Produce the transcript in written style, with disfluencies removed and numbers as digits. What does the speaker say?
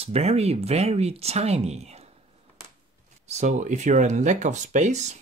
Very, very tiny. So if you're in lack of space,